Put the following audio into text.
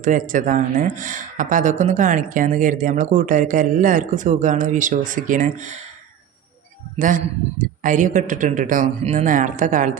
വെച്ചതാണ്. അപ്പോൾ അതൊക്കെ ഒന്ന് കാണിക്കാമെന്ന് കരുതി. നമ്മളെ കൂട്ടുകാർക്ക് എല്ലാവർക്കും സുഖമാണ് വിശ്വസിക്കണ്. ഇതാ അരിയൊക്കെ ഇട്ടിട്ടുണ്ട് കേട്ടോ. ഇന്ന് നേരത്തെ കാലത്ത്.